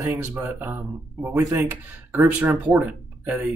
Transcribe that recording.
Things, but we think groups are important at